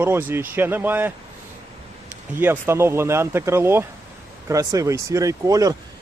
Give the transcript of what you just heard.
Корозії ще немає. Є встановлене антикрило, красивий сірий колір.